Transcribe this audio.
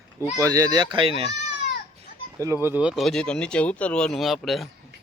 ઉપર જે દેખાય ને એટલું બધું હતું. હજી તો નીચે ઉતરવાનું આપણે.